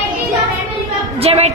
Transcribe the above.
Geometry.